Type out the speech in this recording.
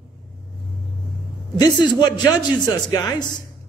This is what judges us, guys.